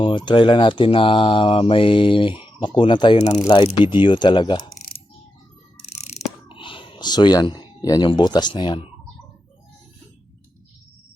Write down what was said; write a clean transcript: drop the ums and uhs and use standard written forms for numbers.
Try lang natin na may makuna tayo ng live video talaga. So yan yung butas na yan.